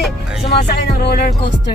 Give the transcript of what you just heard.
Sumasakay ng roller coaster.